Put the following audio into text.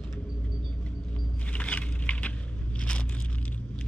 (no speech)